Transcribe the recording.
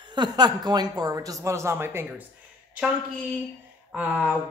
that I'm going for, which is what is on my fingers. Chunky,